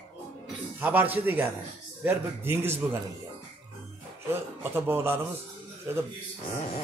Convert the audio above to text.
Xabarchi degani bu yer bir dengiz bo'lgan ilgari. Shu ota bobolarimiz shu yerda.